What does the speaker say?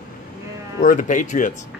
Yeah. We're the Patriots.